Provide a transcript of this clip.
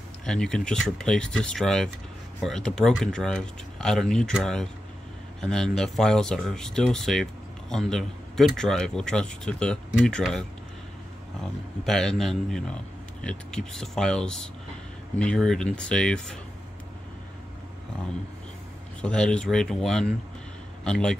And you can just replace this drive or the broken drive, add a new drive, and then the files that are still saved on the good drive will transfer to the new drive. And then, you know, it keeps the files mirrored and safe. So that is RAID 1. Unlike